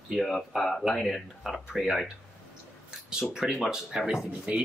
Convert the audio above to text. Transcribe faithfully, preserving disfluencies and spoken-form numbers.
You have a line in and a pre-out. So pretty much everything you need.